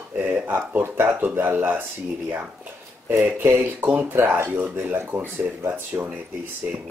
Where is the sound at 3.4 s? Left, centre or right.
Right.